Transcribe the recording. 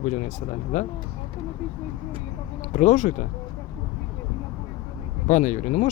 Будівництва далі, да? Продовжуйте? Пане Юрій, ну можете?